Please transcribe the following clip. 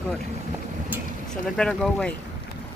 Good. So they better go away.